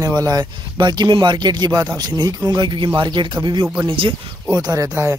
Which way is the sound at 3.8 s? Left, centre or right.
Right.